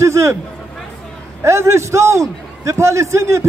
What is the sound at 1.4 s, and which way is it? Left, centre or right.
A man's voice, right.